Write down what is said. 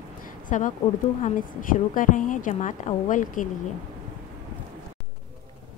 सबक उर्दू हम शुरू कर रहे हैं जमात अव्वल के लिए।